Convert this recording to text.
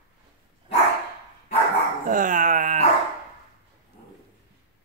Ah.